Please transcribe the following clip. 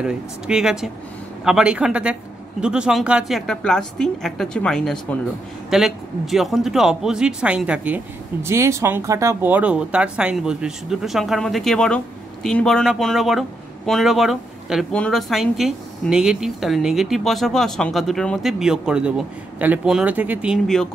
X, ঠিক আছে। আবার এখানটা দেখ, দুটো সংখ্যা আছে, একটা +3, একটা হচ্ছে -15। তাহলে যখন দুটো অপোজিট সাইন থাকে, যে সংখ্যাটা বড় তার সাইন বসবে। দুটো সংখ্যার মধ্যে কে বড়? 3 বড় না 15 বড়? 15 বড়। তাহলে 15 সাইন কে? নেগেটিভ। তাহলে নেগেটিভ বসাবো আর সংখ্যা দুটোর মধ্যে বিয়োগ করে দেবো। তাহলে 15 থেকে 3 বিয়োগ।